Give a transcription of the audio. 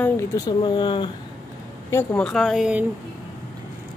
Dito sa mga yan, kumakain.